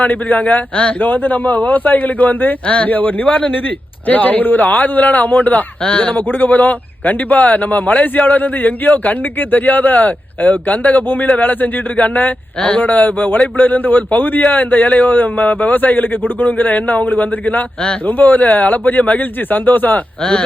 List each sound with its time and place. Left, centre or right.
0.0 s a man's voice: left
5.8 s a man's voice: centre
6.1 s a man's voice: left